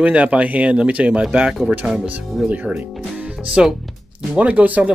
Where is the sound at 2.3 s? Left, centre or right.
Centre.